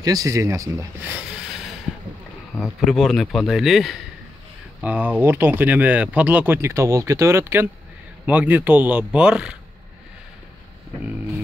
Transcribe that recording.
Экен сиденьясында. Приборный панели, ортоңку неме, подлокотник да болуп кете берет экен. Магнитола бар.